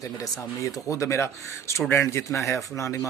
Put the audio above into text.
मेरे सामने, ये तो खुद मेरा स्टूडेंट जितना है, फलानी।